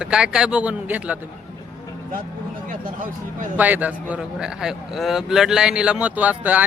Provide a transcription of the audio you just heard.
काय काय बघून घेतला तुम्ही? जात बघूनच घेतला आणि हौशी. पायदास, बरोबर आहे. ब्लड लाईनीला महत्व असतं.